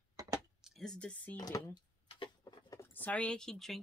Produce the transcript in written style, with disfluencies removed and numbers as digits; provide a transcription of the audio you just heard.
It's deceiving. Sorry I keep drinking.